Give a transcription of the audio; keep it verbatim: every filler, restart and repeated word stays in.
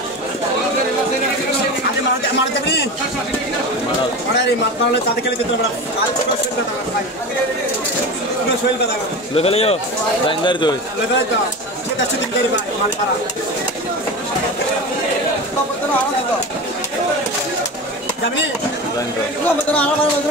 আরে মারতে মারতে পারি আরে মারতে তাতে খেলে দিতে পারা আর পুরো শরীর ব্যথা ভাই, পুরো শরীর ব্যথা। লই ফেলাইও জাইন্দার তুই। লই ফেলাই তো ঠিক আছে, তুমি ভাই মাল পারা যাবি। জাইন্দা।